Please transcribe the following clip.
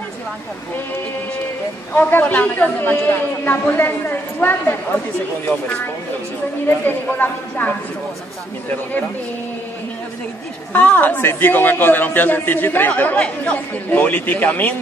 Si va anche al voto e vincete. Ho capito che la potenza del web è Quanti secondi ho per rispondere? Bisognerebbe regolamentarlo. Mi interromperà? Ah, se dico qualcosa che non piace al TG3, interrompo. Politicamente.